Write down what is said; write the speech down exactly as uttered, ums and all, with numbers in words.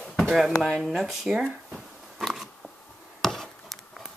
Grab my NUC here.